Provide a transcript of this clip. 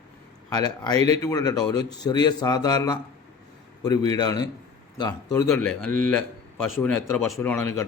Highlight കൂടെ കേട്ടോ. ഒരു ചെറിയ സാധാരണ ഒരു വീടാണ്. ഇതാ തൊഴുത്തല്ലേ, നല്ല പശുവിനെ എത്ര പശുവിനെ വേണമെങ്കിലും.